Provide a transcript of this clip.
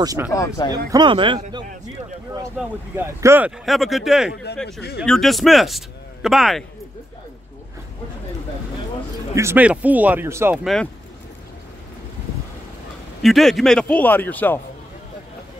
That's all I'm saying. Come on, man. No, we're all done with you guys. Good. Have a good day. You're dismissed. Goodbye. You just made a fool out of yourself, man. You did. You made a fool out of yourself.